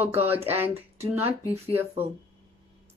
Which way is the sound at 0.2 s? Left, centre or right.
Right.